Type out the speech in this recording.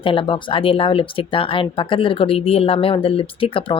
Box அது எல்லாமே lipstick தான். அண்ட் பக்கத்தில் இருக்கிற இது எல்லாமே வந்து லிப்ஸ்டிக். அப்புறம்.